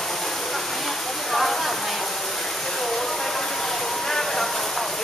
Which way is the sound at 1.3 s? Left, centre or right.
Centre.